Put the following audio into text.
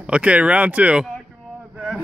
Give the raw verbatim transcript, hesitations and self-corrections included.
Okay, round two.